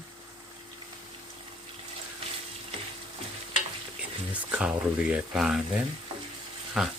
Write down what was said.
Etimiz kavruluyor efendim. Ha.